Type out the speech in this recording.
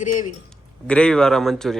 Gravy. Gravy વાળા Manchurian.